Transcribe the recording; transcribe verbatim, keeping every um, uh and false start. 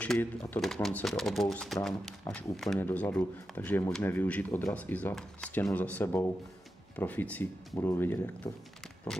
A to dokonce do obou stran až úplně dozadu, takže je možné využít odraz i za stěnu za sebou. Profíci budou vidět, jak to tohle.